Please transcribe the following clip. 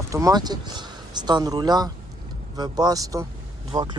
Автоматі, стан руля, Webasto, два ключі.